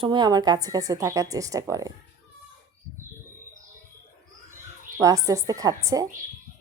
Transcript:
সময় আমার কাছে কাছে থাকার চেষ্টা করে। ও আস্তে আস্তে খাচ্ছে।